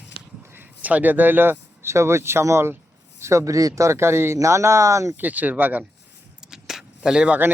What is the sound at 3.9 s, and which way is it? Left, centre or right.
Speech, right.